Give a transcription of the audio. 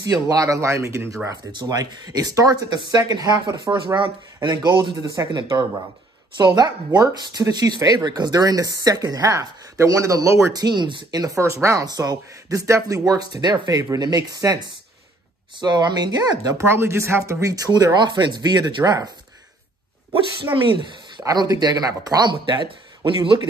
See a lot of linemen getting drafted. So, like, it starts at the second half of the first round and then goes into the second and third round. So that works to the Chiefs' favor because they're in the second half. They're one of the lower teams in the first round. So this definitely works to their favor and it makes sense. So, I mean, yeah, they'll probably just have to retool their offense via the draft. Which, I mean, I don't think they're going to have a problem with that. When you look at